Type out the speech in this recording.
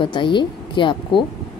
बताइए कि आपको।